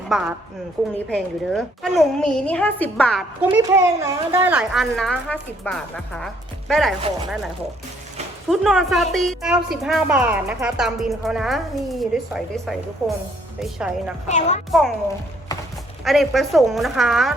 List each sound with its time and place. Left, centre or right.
0.1 s a woman's voice: centre
8.4 s a woman's voice: centre
14.3 s a child's voice: left
14.7 s a woman's voice: centre
16.0 s a woman's voice: centre